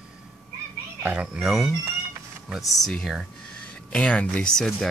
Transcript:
I don't know. Let's see here. And they said that